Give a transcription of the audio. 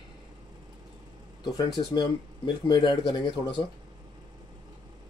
तो फ्रेंड्स इसमें हम milk made add करेंगे थोड़ा सा।